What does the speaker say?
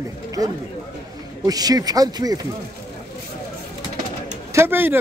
كاين والشيب شحال تبيع فيه؟ تبينه.